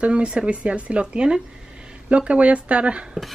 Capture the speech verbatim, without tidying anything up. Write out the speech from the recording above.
Es muy servicial si lo tienen. Lo que voy a estar